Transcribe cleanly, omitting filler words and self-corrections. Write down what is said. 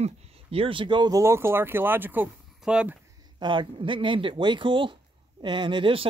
Years ago, the local archaeological club nicknamed it Waycool, and it is